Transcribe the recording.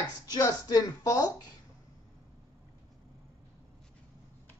Justin Faulk.